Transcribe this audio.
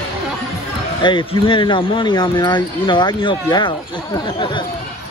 Hey, if you handing out money, I mean, I can help you out.